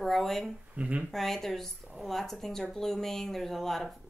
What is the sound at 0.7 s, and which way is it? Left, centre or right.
Speech, right.